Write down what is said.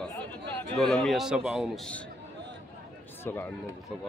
دول 107 ونص. الصلاة على النبي. طبعا.